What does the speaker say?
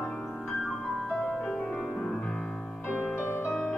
(no speech)